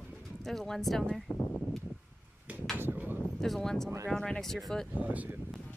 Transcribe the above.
There's a lens down there. There's a lens on the ground right next to your foot. Oh, I see it.